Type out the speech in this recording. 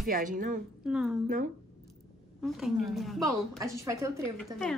Viagem, não? Não. Não? Não tem de viagem. Bom, a gente vai ter o trevo também.